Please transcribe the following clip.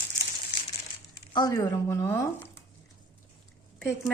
Alıyorum bunu. Pekmez.